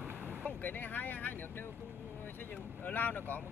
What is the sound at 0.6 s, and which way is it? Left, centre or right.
Speech, left.